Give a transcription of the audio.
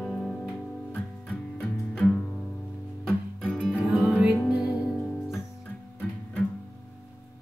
If you're reading this.